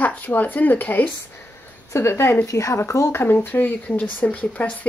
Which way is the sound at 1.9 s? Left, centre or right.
Left.